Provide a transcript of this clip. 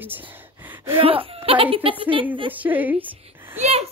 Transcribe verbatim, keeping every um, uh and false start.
Rock, paper, scissors, shoot. Yes!